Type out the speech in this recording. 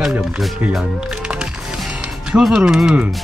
저게 양 효소를.